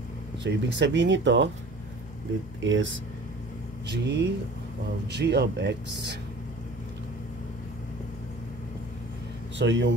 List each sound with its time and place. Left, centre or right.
0.4 s speech: right
2.6 s speech: right
9.6 s speech: right